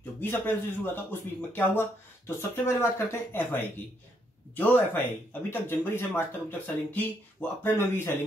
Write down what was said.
जो 20 अप्रैल से शुरू हुआ था, उस वीक में क्या हुआ। तो सबसे पहले बात करते हैं एफआई की। जो एफआई अभी तक जनवरी से मार्च तक अभी तक सेलिंग थी, वो अप्रैल में भी सेलिंग।